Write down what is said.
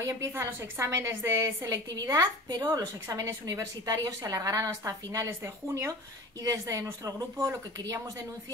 Hoy empiezan los exámenes de selectividad, pero los exámenes universitarios se alargarán hasta finales de junio y desde nuestro grupo lo que queríamos denunciar.